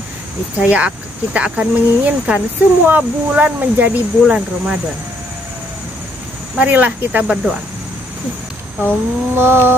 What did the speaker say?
Niscaya kita akan menginginkan semua bulan menjadi bulan Ramadan. Marilah kita berdoa.